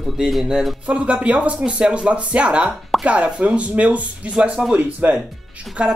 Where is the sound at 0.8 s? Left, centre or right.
Right.